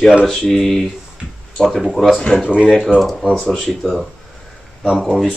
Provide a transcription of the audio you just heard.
Și foarte bucuroasă pentru mine că în sfârșit l-am convins.